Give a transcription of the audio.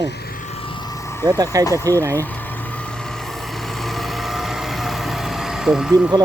แล้วแต่ใครจะเทไหน ตกดินคนละ